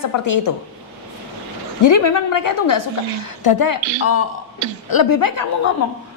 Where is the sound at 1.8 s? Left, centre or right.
Left.